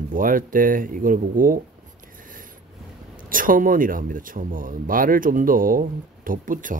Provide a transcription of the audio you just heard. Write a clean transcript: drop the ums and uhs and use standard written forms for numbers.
뭐 할 때 이걸 보고 첨언이라 합니다. 첨언. 말을 좀 더 덧붙여.